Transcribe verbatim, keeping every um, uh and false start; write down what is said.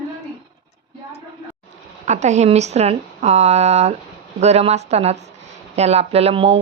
आता हे मिश्रण गरम असतानाच याला आपल्याला मऊ.